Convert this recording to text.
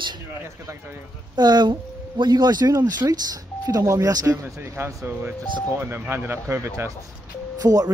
Yes, good, thanks. How are you? What are you guys doing on the streets, if you don't mind me asking? Birmingham City Council, we're just supporting them, handing out COVID tests. For what